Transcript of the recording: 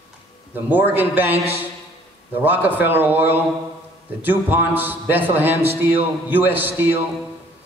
The Morgan Banks, the Rockefeller Oil, the DuPonts, Bethlehem Steel, U.S. Steel.